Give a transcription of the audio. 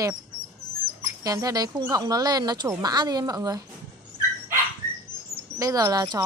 Đẹp. Kèm theo đấy khung gọng nó lên, nó trổ mã đi mọi người. Bây giờ là chó.